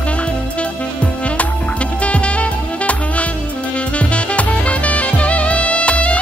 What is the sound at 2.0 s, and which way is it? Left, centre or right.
Music, left.